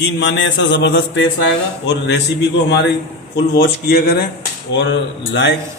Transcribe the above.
यकीन माने ऐसा ज़बरदस्त टेस्ट आएगा। और रेसिपी को हमारी फुल वॉच किया करें और लाइक।